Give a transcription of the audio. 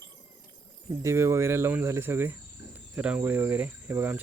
दिवे वगैरे लावून झाले सगळे, रांगोळी वगैरे. हे बघा आमच्या.